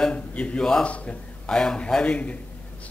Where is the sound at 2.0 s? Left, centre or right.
Left.